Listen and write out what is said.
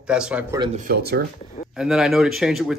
That's when I put in the filter. And then I know to change it with